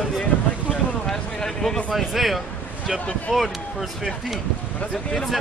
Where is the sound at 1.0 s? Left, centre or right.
Centre.